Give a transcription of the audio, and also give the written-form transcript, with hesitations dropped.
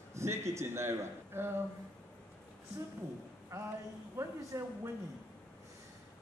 Take it in Naira. Simple. When you say winning,